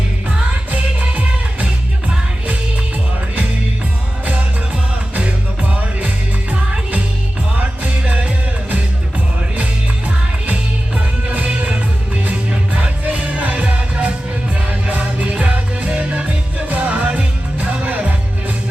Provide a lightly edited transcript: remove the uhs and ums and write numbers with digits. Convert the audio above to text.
ആട്ടിടയർ പാടി. പാടി, മാലാഖമാർ ചേർന്ന് പാടി. പാടി. ആട്ടിടയർ പാടി. പാടി. രാജാതിരാജനെ നമിച്ചു പാടി അവർ.